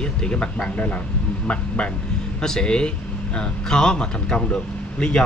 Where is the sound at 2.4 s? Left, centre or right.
Centre.